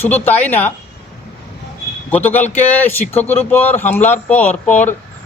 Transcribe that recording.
শুধু তাই না, গতকালকে শিক্ষকের উপর হামলার পর পর।